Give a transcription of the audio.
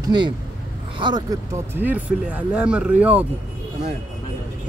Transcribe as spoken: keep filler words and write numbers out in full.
اتنين، حركة تطهير في الاعلام الرياضي. تمام.